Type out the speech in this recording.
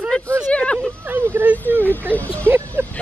Зачем? Они красивые такие.